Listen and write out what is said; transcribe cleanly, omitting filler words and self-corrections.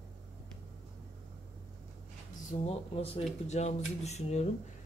Zoom'u nasıl yapacağımızı düşünüyorum.